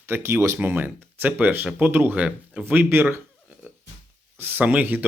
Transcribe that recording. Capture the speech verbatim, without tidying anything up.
Такий ось момент. Це перше. По-друге, вибір самих.